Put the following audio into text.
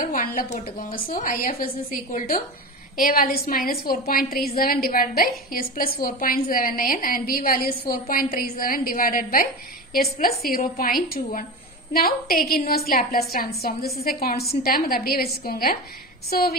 1ல போட்டுக்கோங்க. So I of s is equal to A value is minus 4.37 divided by s plus 4.79 and B value is 4.37 divided by s plus 0.21. Now take inverse Laplace transform. This is a constant term. அதை அப்படியே வச்சுக்கோங்க. So we